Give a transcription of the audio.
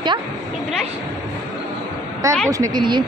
क्या? ये ब्रश पैर पोंछने के लिए।